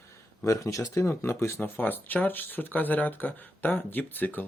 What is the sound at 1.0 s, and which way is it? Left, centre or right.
Speech, left.